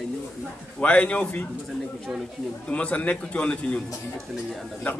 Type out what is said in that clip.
Waaye ñëw fii Du mës a nekk coono ci ñun. Du mës a nekk coono ci ñun. Mbégte la ñuy àndal. Ndax.